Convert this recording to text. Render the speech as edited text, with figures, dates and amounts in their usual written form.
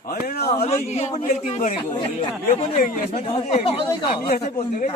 होइन, अझै यो पनि एक्टिङ गरेको हो, यो पनि यसमा अझै हामी यस्तै बोल्थ्यो।